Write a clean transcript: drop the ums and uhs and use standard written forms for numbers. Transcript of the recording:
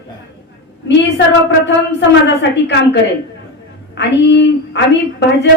मी सर्वप्रथम समाजासाठी काम करेल आणि आम्ही भाजप.